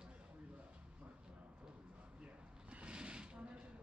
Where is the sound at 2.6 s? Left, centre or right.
Right.